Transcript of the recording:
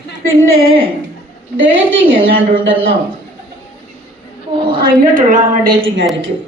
പിന്നെ ഡേറ്റിംഗ് എങ്ങാണ്ടുണ്ടെന്നോ? ഓ, ഇങ്ങോട്ടുള്ള ഡേറ്റിംഗ് ആയിരിക്കും.